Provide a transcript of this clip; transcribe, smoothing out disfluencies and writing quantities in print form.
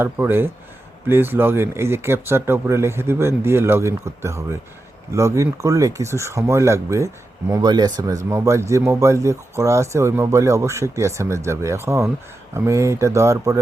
তারপরে please log in, এই যে ক্যাপচারটা উপরে লিখে দিবেন, দিয়ে লগ ইন করতে হবে। লগ ইন করলে কিছু সময় লাগবে। মোবাইলে SMS, mobile যে মোবাইল দিয়ে করা আছে ওই মোবাইলে অবশ্যই একটি SMS যাবে। এখন আমি এটা দেওয়ার পরে।